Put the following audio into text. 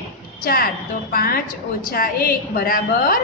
4. તો 5 ઓછા 1 બરાબર.